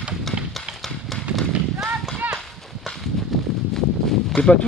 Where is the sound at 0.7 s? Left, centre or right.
Right.